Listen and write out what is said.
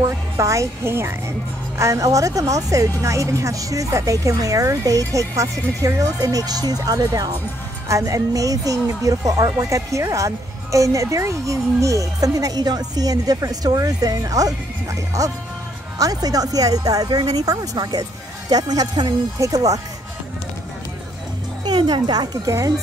Work by hand. A lot of them also do not even have shoes that they can wear. They take plastic materials and make shoes out of them. Amazing, beautiful artwork up here, and very unique, something that you don't see in the different stores, and I honestly don't see at very many farmers markets. Definitely have to come and take a look. And I'm back again.